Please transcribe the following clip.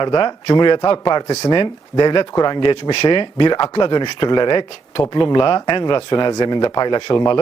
Cumhuriyet Halk Partisi'nin devlet kuran geçmişi bir akla dönüştürülerek toplumla en rasyonel zeminde paylaşılmalı.